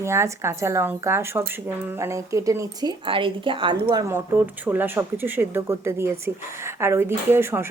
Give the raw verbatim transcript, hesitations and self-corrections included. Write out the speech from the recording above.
পেঁয়াজ, কাঁচা লঙ্কা সব মানে কেটে নিচ্ছি। আর এদিকে আলু আর মটর, ছোলা সব কিছু সেদ্ধ করতে দিয়েছি। আর ওইদিকে শসা।